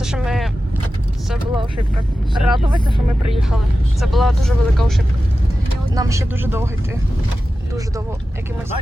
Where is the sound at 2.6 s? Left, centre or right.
Centre.